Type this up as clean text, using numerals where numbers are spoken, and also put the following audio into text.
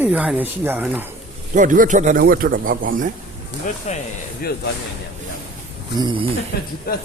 ရရင်ရှိရမယ်နော်တော့ဒီဘက်ထွက်တာနဲ့ဟိုဘက်ထွက်တာဘာကွာမလဲ ဒီဘက်ထွက်ရင်ဒီကိုသွားနေနေမရဘူး။ อืม။ ဒီဘက်။